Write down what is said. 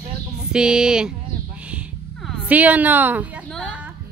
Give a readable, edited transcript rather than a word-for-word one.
Sí. ¿Sí o no? No.